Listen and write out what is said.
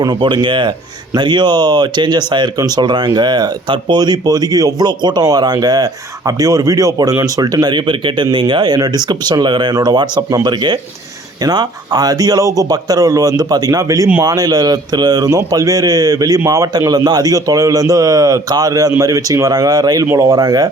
ஒன்று போடுங்க, நிறைய சேஞ்சஸ் ஆகிருக்குன்னு சொல்கிறாங்க. தற்போது இப்போதைக்கு எவ்வளோ கூட்டம் வராங்க, அப்படியே ஒரு வீடியோ போடுங்கன்னு சொல்லிட்டு நிறைய பேர் கேட்டிருந்தீங்க. என்னோடய டிஸ்கிரிப்ஷனில் இருக்கிற என்னோடய வாட்ஸ்அப் நம்பருக்கு. ஏன்னா அதிக அளவுக்கு பக்தர்கள் வந்து பார்த்திங்கன்னா வெளி மாநிலத்தில் இருந்தும் பல்வேறு வெளி மாவட்டங்கள்லேருந்தும் அதிக தொலைவுலேருந்து காரு அந்த மாதிரி வச்சுக்கின்னு வராங்க, ரயில் மூலம் வராங்க.